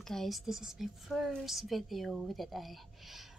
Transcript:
Guys, this is my first video that I